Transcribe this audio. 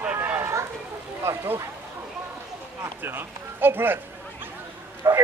Acht, toch? 8, ja. Opgelet.